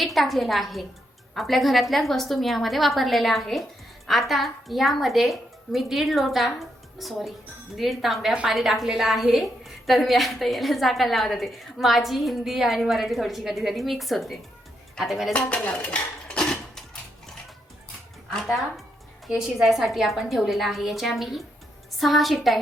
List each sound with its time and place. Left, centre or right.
0.0 s a woman's voice: centre
15.3 s dishes: centre
18.3 s a woman's voice: centre